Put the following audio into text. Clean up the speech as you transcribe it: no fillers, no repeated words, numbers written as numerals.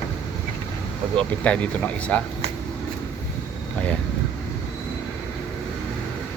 Mag-open tayo dito ng isa. Ayan.